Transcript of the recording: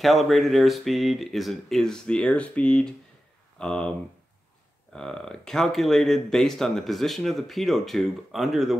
Calibrated airspeed is the airspeed calculated based on the position of the pitot tube under the